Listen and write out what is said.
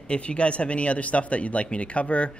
If you guys have any other stuff that you'd like me to cover,